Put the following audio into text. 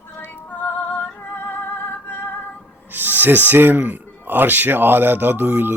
Sesim arş-ı alada duyulur.